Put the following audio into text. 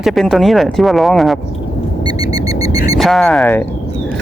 จะเป็นตัวนี้แหละที่ว่าร้องอะครับ ใช่